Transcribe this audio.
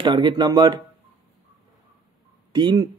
Target number 3।